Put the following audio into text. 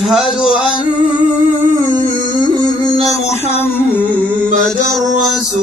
أشهد أن محمدا رسول.